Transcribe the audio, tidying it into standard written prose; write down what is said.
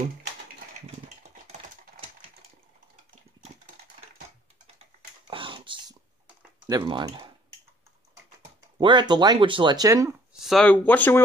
Never mind. We're at the language selection, so what should we